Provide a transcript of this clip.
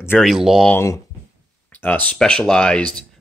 Very long, specialized.